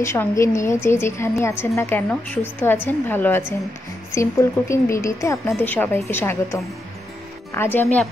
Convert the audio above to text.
সঙ্গে নিয়ে যে যেখানে আছেন না কেন সুস্থ আছেন, ভালো আছেন। সিম্পল কুকিং বিডিতে আপনাদের সবাইকে স্বাগতম। আজ আমি